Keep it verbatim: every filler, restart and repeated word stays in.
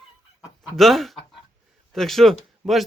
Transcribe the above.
Да? Так що, бачите,